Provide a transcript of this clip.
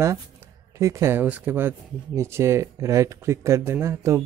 ठीक है। उसके बाद नीचे राइट क्लिक कर देना। तो।